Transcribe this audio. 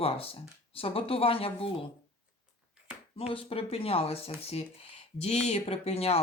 Саботування було. Ну, ось припинялися ці дії, припинялися.